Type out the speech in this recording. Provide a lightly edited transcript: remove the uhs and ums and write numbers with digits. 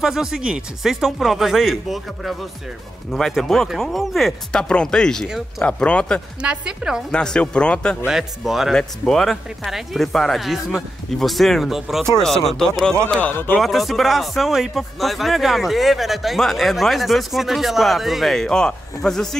Fazer o seguinte, vocês estão prontas aí? Não vai ter boca pra você, irmão. Não vai ter boca? Vamos ver. Você tá pronta aí, Gi? Eu tô. Tá pronta. Nasci pronta. Nasceu pronta. Let's bora. Let's bora. Preparadíssima. Preparadíssima. E você, irmão? Não tô pronto, não, força, mano. Não tô pronto, não. Não tô pronto, bota esse bração aí pra fumegar, mano. Perder, velho, tá mano, é nós dois contra os quatro, velho. Ó, vamos fazer o seguinte.